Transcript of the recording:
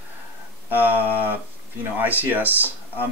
ICS.